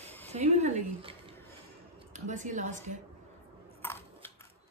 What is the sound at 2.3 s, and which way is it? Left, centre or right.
Speech, right.